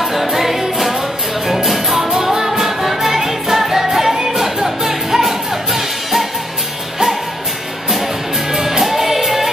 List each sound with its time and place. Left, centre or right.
0.0 s music: centre
2.3 s music: centre
2.8 s music: centre
8.5 s music: centre